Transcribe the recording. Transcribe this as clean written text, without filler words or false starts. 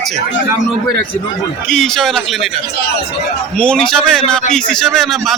দাম 90 রাখছি, 90। কি হিসাবে রাখলেন এটা? মন হিসাবে না পিস হিসাবে না?